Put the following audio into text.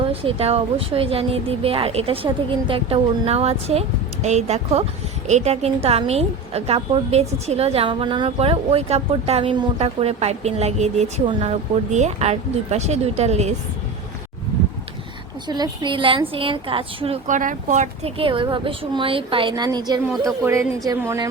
সেটা অবশ্যই জানিয়ে দিবে। আর এটার সাথে কিন্তু একটা ওড়নাও আছে, এই দেখো, এটা কিন্তু আমি কাপড় বেঁচে ছিল জামা বানানোর পরে, ওই কাপড়টা আমি মোটা করে পাইপিং লাগিয়ে দিয়েছি ওড়নার উপর দিয়ে, আর দুই পাশে দুইটা লেস। আসলে ফ্রিল্যান্সিংয়ের কাজ শুরু করার পর থেকে ওইভাবে সময় পাই না নিজের মতো করে নিজের মনের।